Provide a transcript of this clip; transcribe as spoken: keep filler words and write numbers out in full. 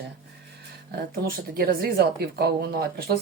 Е, Тому що тоді розрізала пів кавуна і прийшлось.